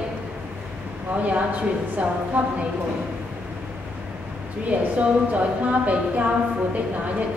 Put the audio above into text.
我也傳授給你們。主耶穌在他被交付的那一